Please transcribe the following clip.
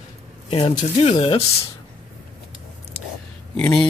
And to do this, you need